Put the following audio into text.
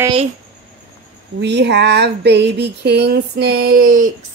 We have baby king snakes.